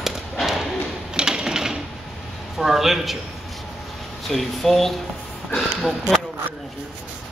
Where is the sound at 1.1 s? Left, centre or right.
Centre.